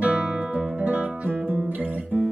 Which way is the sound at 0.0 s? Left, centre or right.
Right.